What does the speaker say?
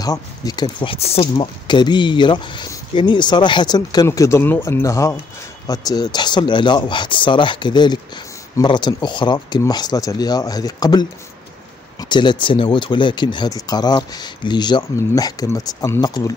اللي كان في واحد الصدمة كبيرة. يعني صراحة كانوا كيظنوا أنها تحصل على واحد السراح كذلك مرة أخرى كما حصلت عليها هذه قبل 3 سنوات، ولكن هذا القرار اللي جاء من محكمة النقض.